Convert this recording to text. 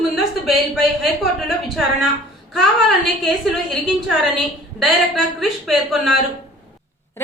ముందస్తు బెయిల్పై హైకోర్టులో విచారణ. కావాలనే కేసులో ఇరికించారని డైరెక్టర్ క్రిష్ పేర్కొన్నారు.